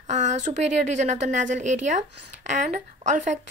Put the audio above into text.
superior region of the nasal area, and olfactory.